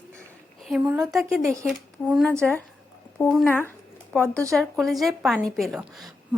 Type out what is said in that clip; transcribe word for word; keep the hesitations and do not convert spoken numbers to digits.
হেমলতাকে দেখে পূর্ণজা পূর্ণা পদ্মজার কলিজায় পানি পেল।